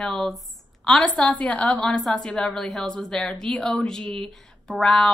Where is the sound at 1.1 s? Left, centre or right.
Centre.